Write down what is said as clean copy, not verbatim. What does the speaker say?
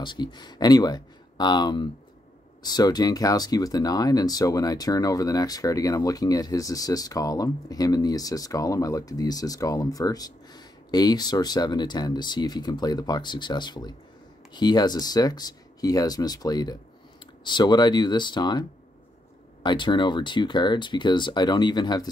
Anyway, so Jankowski with the 9, and so when I turn over the next card again, I'm looking at his assist column, him in the assist column. I looked at the assist column first. Ace or 7 to 10 to see if he can play the puck successfully. He has a 6. He has misplayed it. So what I do this time, I turn over 2 cards because I don't even have to